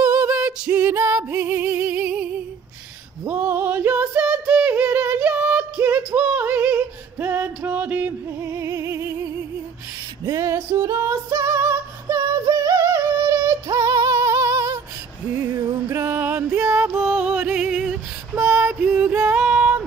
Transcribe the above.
Vicino a me. Voglio sentire gli occhi tuoi dentro di me. Nessuno sa la verità, più un grande amore, mai più grande.